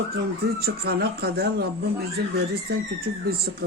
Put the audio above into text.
Sıkıntı çıkana kadar Rabbim izin verirsen küçük bir sıkıntı.